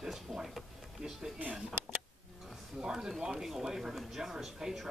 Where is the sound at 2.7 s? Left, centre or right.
Centre.